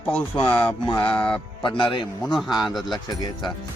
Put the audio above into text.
पाऊस पडणार आहे, म्हणून हा अंदाज लक्षात घ्यायचा.